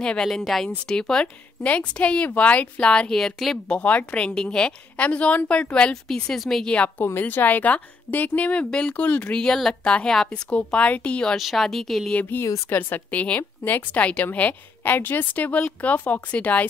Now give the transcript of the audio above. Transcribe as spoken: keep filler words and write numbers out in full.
है Valentine's day पर। Next है ये white flower hair clip, बहुत ट्रेंडिंग है। अमेज़न पर ट्वेल्व पीसेज में ये आपको मिल जाएगा। देखने में बिल्कुल रियल लगता है। आप इसको पार्टी और शादी के लिए भी यूज़ कर सकते हैं। नेक्स्ट आइटम है एडजस्टेबल कफ ऑक्सीडाइज।